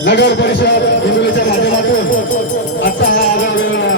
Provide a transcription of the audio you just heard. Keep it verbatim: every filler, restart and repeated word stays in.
नगर परिषद हिंगोलीच्या माध्यमातून आजचा हा आगळा वेगळा.